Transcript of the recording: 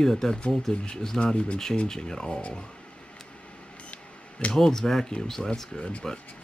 That that voltage is not even changing at all. It holds vacuum, so that's good, but